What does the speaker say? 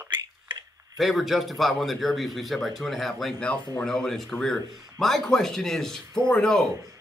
Favor Justify won the Derby, as we said, by 2.5 lengths, now 4-0 in his career. My question is 4-0.